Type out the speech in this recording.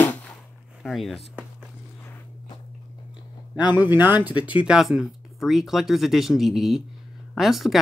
Sorry, this. Now moving on to the 2003 Collector's Edition DVD. I also got